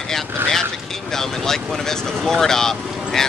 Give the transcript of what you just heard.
At the Magic Kingdom in Lake Buena Vista, Florida, and